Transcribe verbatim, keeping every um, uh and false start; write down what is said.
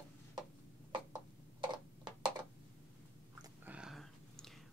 Uh,